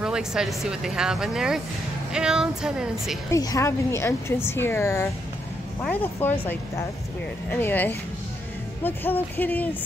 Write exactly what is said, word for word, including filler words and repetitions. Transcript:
Really excited to see what they have in there. And let's head in and see. They have in the entrance here. Why are the floors like that? It's weird. Anyway, look, Hello Kitty is.